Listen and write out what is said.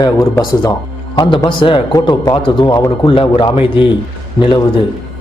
ஒரு பஸ்ஸு தான். அந்த பஸ்ஸை கோட்டோ பார்த்ததும் அவனுக்குள்ள ஒரு அமைதி நிலவுது.